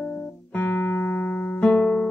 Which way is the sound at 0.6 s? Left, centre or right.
Left.